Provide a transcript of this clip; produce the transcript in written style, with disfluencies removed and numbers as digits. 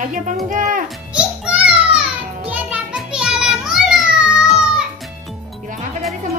Lagi apa enggak? Ikut. Dia dapat piala mulu. Bilang apa tadi sama